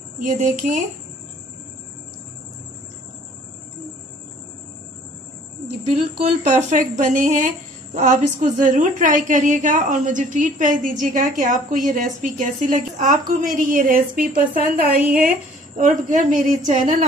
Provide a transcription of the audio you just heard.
ये देखें, ये बिल्कुल परफेक्ट बने हैं। तो आप इसको ज़रूर ट्राई करिएगा और मुझे फीडबैक दीजिएगा कि आपको ये रेसिपी कैसी लगी। आपको मेरी ये रेसिपी पसंद आई है और अगर मेरे चैनल।